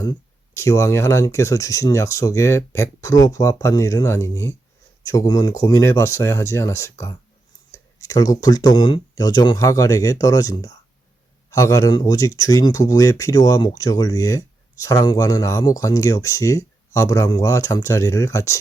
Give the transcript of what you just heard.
기왕에 하나님께서 주신 약속에 100% 부합한 일은 아니니 조금은 고민해 봤어야 하지 않았을까. 결국 불똥은 여종 하갈에게 떨어진다. 하갈은 오직 주인 부부의 필요와 목적을 위해 사랑과는 아무 관계없이 아브람과 잠자리를 같이